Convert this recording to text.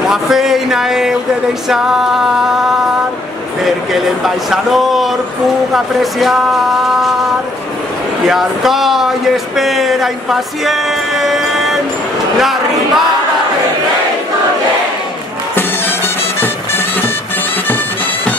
La feina heu de deixar perquè l'ambaixador puga apreciar i Alcoi espera impacient l'arribada del rei d'Orient.